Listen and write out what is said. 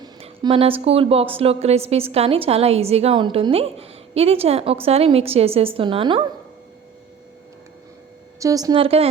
మన స్కూల్ బాక్స్లో రెసిపీస్ కానీ చాలా ఈజీగా ఉంటుంది. ఇది ఒకసారి మిక్స్ చేసేస్తున్నాను. చూస్తున్నారు కదా.